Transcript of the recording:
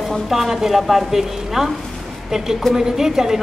Fontana della Barberina, perché come vedete alle